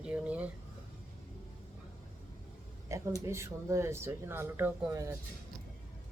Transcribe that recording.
Video নিয়ে। এখন বেশ সন্ধ্যা হয়ে এসেছে, ওই জন্য আলোটাও কমে গেছে।